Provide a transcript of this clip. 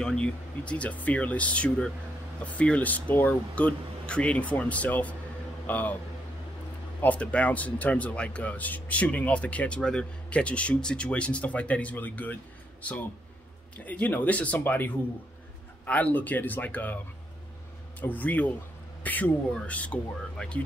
On you. He's a fearless shooter, a fearless scorer, good creating for himself off the bounce in terms of like shooting off the catch, rather catch and shoot situations, stuff like that. He's really good. So, you know, this is somebody who I look at as like a real pure scorer. Like you